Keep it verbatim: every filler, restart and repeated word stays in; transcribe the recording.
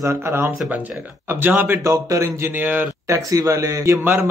आराम से बन जाएगा। अब जहां पे doctor, engineer, taxi वाले ये मर।